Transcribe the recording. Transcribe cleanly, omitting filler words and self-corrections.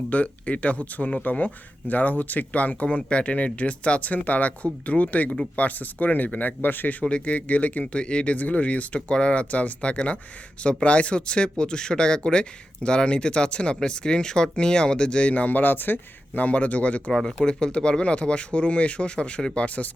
মধ্যে এটা হচ্ছে অন্যতম। যারা হচ্ছে একটু আনকমন প্যাটার্নের ড্রেস চাচ্ছেন, তারা খুব দ্রুত এগুলো পারচেস করে নেবেন। একবার শেষ হলে গেলে কিন্তু এই ড্রেসগুলো রিস্টক করার আর চান্স থাকে না। সো প্রাইস হচ্ছে 2500 টাকা করে। যারা নিতে চাচ্ছেন, আপনি স্ক্রিনশট নিয়ে আমাদের যেই নাম্বার আছে, নাম্বারে যোগাযোগ করে অর্ডার করে ফেলতে পারবেন, অথবা শোরুমে এসেও সরাসরি পারচেস।